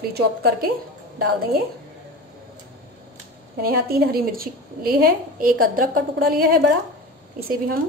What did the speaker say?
Chop करके डाल देंगे। मैंने यहाँ 3 हरी मिर्ची ली है, एक अदरक का टुकड़ा लिया है बड़ा, इसे भी हम।